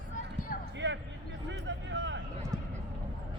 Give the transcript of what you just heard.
Чек, не спеши забегай!